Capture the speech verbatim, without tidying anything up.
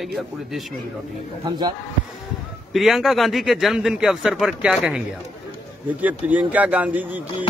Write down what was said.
और पूरे देश में भी लौटेगी। हम प्रियंका गांधी के जन्मदिन के अवसर पर क्या कहेंगे आप? देखिए, प्रियंका गांधी जी की।